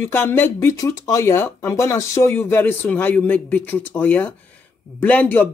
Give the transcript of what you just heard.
You can make beetroot oil. I'm going to show you very soon how you make beetroot oil. Blend your